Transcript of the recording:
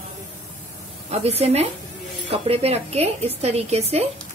अब इसे मैं कपड़े पे रख के इस तरीके से।